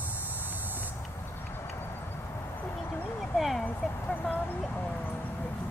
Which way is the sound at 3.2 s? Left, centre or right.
Centre.